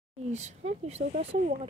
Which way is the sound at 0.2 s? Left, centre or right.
Right.